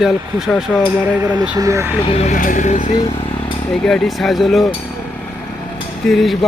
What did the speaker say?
খোসা সহ মাড়াই করা মেশিন নিয়ে আপনাদের মাঝে হাজির হয়েছি। এই গাড়িটির সাইজ হলো 30।